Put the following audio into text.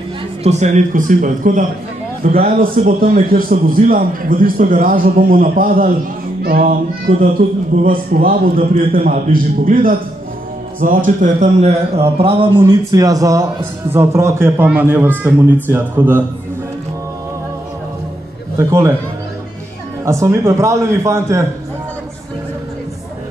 To vse ni tako simpel. Tako da, dogajalo se bo tamle, kjer so vozila, v tisto garažo bomo napadali, tako da tudi bi vas povabil, da pridete malo bližje pogledat. Za očete je tamle prava municija, za otroke pa manevrska municija, tako da takole. A smo mi pripravljeni, fantje?